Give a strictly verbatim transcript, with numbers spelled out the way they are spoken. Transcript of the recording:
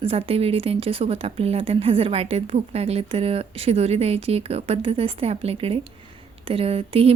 जातेवेळी त्यांच्यासोबत आपल्याला त्यांना जर वाटेत भूक लागली तर शिदोरी द्यायची एक पद्धत असते आपल्याकडे, तर तीही.